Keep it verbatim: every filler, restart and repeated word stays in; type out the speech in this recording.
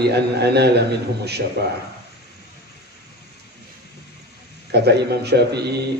An anala minhum syafa'ah. Kata Imam Syafi'i,